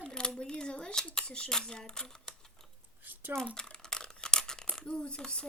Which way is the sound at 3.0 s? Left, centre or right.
Right.